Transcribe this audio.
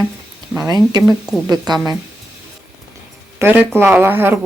Маленькими кубиками. Переклала гарбуз.